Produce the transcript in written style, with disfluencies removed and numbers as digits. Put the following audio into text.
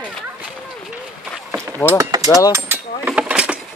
Bora, bela.